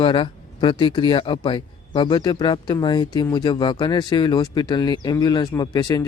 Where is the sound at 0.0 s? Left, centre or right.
Centre.